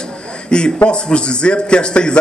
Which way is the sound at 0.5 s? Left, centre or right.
Left.